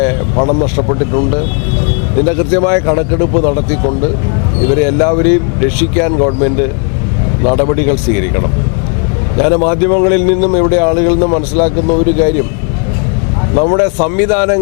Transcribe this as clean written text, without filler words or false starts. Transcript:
പണം നഷ്ടപ്പെട്ടിട്ടുണ്ട്. ഇതിന്റെ കൃത്യമായ കണക്കെടുപ്പ് നടത്തിക്കൊണ്ട് ഇവരെ എല്ലാവരെയും രക്ഷിക്കാൻ ഗവൺമെൻറ് നടപടികൾ സ്വീകരിക്കണം. ഞാൻ മാധ്യമങ്ങളിൽ നിന്നും ഇവിടെ ആളുകളിൽ നിന്നും മനസ്സിലാക്കുന്ന ഒരു കാര്യം, നമ്മുടെ സംവിധാനങ്ങൾ.